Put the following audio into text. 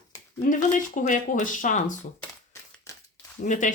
Невеличкого якогось шансу. Не те,